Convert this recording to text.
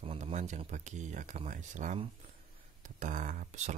Teman-teman yang bagi agama Islam tetap.